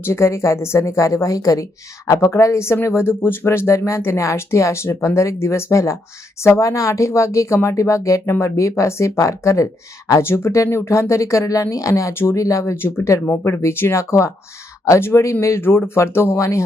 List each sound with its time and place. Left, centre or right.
0.0 s speech: left
12.1 s speech: left
12.7 s speech: left